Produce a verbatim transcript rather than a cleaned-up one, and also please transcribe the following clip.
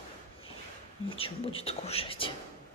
Ничего, будет кушать.